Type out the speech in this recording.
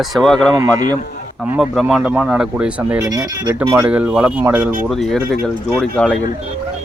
செவ்வாய்க்கிழமை மதியம் ரொம்ப பிரம்மாண்டமாக நடக்கக்கூடிய சந்தையிலைங்க. வெட்டு மாடுகள், வளர்ப்பு மாடுகள், உறுதி எருதுகள், ஜோடி காளைகள்.